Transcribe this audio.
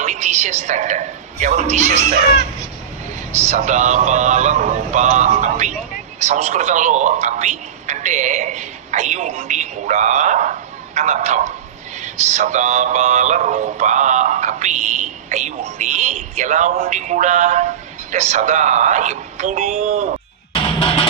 తీసేస్తాట. ఎవరు తీసేస్తారు? సదాబాల రూప అపి. సంస్కృతంలో అపి అంటే అయి ఉండి కూడా అని అర్థం. సదాబాల రూప అపి అయి ఉండి, ఎలా ఉండి కూడా అంటే సదా ఎప్పుడూ.